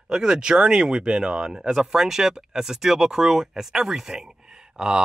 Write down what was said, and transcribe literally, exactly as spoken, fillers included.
Look at the journey we've been on as a friendship, as a Steelbook crew, as everything. Uh,